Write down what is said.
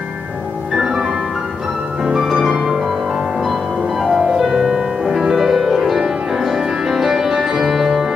(no speech)